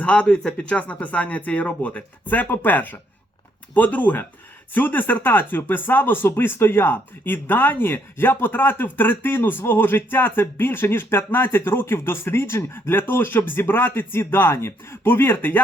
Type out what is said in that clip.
Згадується під час написання цієї роботи. Це по-перше. По-друге, цю дисертацію писав особисто я. І дані я потратив третину свого життя, це більше ніж 15 років досліджень для того, щоб зібрати ці дані. Повірте, я